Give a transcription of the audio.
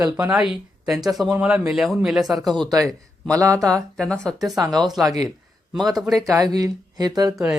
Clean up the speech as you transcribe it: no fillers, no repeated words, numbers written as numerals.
कल्पना आई, त्यांच्यासमोर मला मेल्याहून मेल्यासारखं होत आहे. मला आता त्यांना सत्य सांगावंच लागेल. मग आता पुढे काय होईल हे तर कळेल.